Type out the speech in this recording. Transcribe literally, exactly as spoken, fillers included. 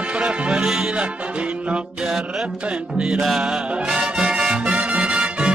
Preferida y no te arrepentirás.